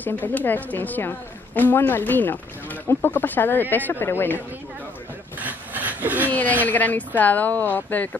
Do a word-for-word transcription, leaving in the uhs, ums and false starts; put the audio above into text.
En peligro de extinción. Un mono albino. Un poco pasado de peso, pero bueno. Miren el granizado de